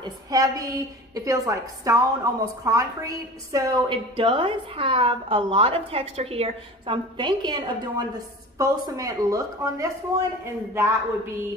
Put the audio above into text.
It's heavy. It feels like stone, almost concrete. So it does have a lot of texture here. So I'm thinking of doing the faux cement look on this one, and that would be